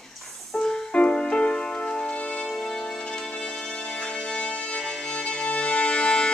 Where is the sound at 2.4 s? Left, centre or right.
Centre.